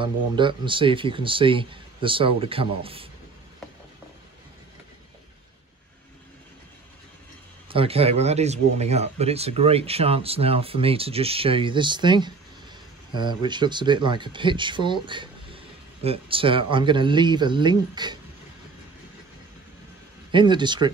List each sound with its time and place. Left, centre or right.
0.0 s speech: centre
7.7 s speech: centre
20.2 s speech: centre